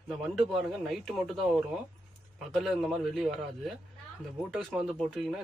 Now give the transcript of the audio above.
இந்த வண்டு பாருங்கள், நைட்டு மட்டும் தான் வரும், பகலில் இந்த மாதிரி வெளியே வராது. இந்த பூடெக்ஸ் மருந்து போட்டிங்கன்னா